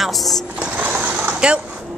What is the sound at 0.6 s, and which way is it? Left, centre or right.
Sewing machine, right.